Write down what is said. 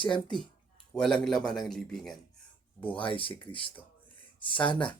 Empty. Walang laman ang libingan. Buhay si Kristo. Sana.